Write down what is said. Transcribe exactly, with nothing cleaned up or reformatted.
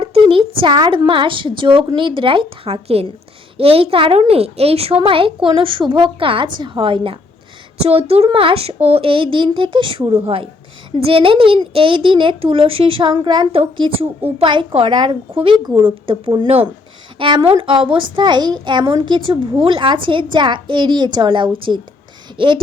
তিনি চার মাস যোগ নিদ্রায় থাকেন। এই কারণে এই সময়ে কোনো শুভ কাজ হয় না। চতুর্মাস ও এই দিন থেকে শুরু হয়। জেনে নিন এই দিনে তুলসী সংক্রান্ত কিছু উপায় করার খুবই গুরুত্বপূর্ণ। এমন অবস্থায় এমন কিছু ভুল আছে যা এড়িয়ে চলা উচিত। এটি।